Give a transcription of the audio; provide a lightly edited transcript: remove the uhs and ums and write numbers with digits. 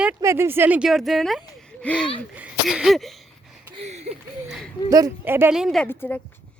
Etmedim seni gördüğüne. Dur ebeleyim de bitirek.